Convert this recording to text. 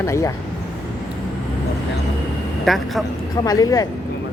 ไหนอีกอะ นะเข้ามาเรื่อยๆ